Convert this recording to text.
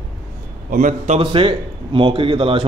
और मैं तब से मौके की तलाश।